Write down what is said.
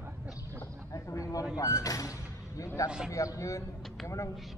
ให้สวิงลงก่อน ยืนจัดระเบียบยืนยังไม่ต้อง